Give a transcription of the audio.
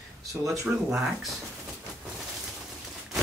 So let's relax.